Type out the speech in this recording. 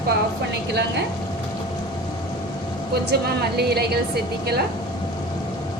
இப்போ ஆஃப் பண்ணிக்கலாங்க. கொஞ்சமாக மல்லி இலைகள் சேர்த்திக்கலாம்.